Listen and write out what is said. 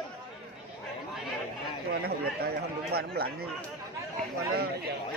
Qua nó hụt lịch này không đúng qua nó lạnh đi. Qua nó.